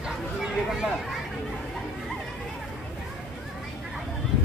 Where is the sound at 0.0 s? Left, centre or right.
Centre.